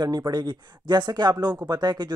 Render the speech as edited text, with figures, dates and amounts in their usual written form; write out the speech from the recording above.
करनी पड़ेगी। जैसे कि आप लोगों को पता है कि जो